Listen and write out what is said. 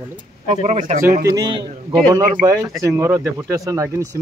Chwng tini governor bai chwng oro deputation agini simi.